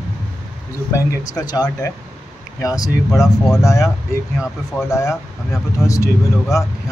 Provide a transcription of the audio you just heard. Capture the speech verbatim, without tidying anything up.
जो bank x का chart है, यहाँ से एक बड़ा फॉल आया, एक यहाँ पे फॉल आया, अब यहाँ पे थोड़ा स्टेबल होगा।